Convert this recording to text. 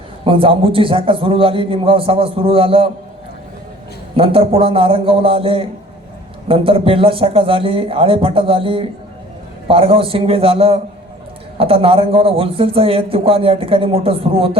मग जांबूची शाखा सुरू झाली, निमगाव सभा सुरू झालं, नंतर पुन्हा नारंगावला आले, नंतर बेल्ला शाखा झाली, आळेफाटा झाली, पारगाव शिंगवे झालं. आता नारंगावला होलसेलचं हे दुकान या ठिकाणी मोठं सुरू होतं.